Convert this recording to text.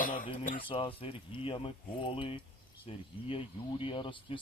Дениса, Сергія, Миколи, Сергія, Юрія, Ростислава.